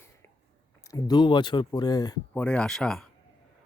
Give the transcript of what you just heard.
2 বছর পরে পরে আসা।